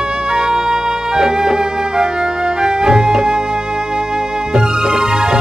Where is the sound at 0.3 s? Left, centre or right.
Right.